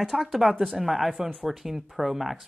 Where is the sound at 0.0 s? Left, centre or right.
Centre.